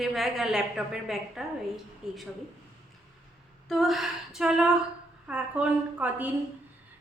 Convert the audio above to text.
Bag আর ল্যাপটপের ব্যাগটা, এইসবই। তো চলো এখন কদিন।